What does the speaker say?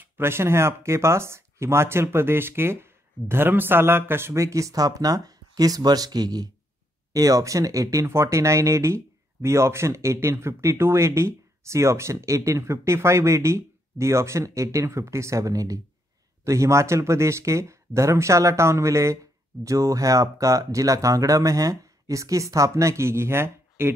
प्रश्न है आपके पास, हिमाचल प्रदेश के धर्मशाला कस्बे की स्थापना किस वर्ष की गई? A option 1849 AD, B option 1852 AD, C option 1855 AD, D option 1857 AD। तो हिमाचल प्रदेश के धर्मशाला टाउन विलेज जो है आपका जिला कांगड़ा में है, इसकी स्थापना की गई है।